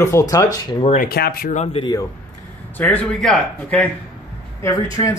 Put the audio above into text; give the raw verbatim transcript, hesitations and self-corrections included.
Beautiful touch, and we're gonna capture it on video. So here's what we got, okay? Every trans.